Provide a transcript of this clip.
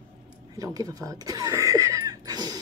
I don't give a fuck.